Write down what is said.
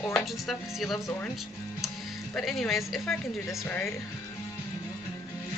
Orange and stuff because he loves orange. But anyways, if I can do this right.